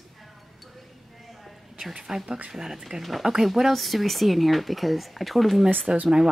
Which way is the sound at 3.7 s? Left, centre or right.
Centre.